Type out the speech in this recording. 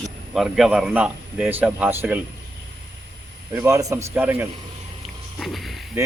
വർഗ, വർണ്ണ, ദേശ, ഭാഷകൾ, ഒരുപാട് സംസ്കാരങ്ങൾ.